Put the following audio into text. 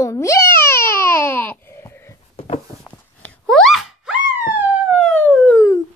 Yeah! Woohoo!